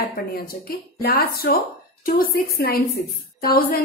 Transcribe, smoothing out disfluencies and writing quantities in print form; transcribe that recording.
Add பண்ணியாச்சு. Okay, last row 2696 1000.